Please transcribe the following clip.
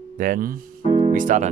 Then we start our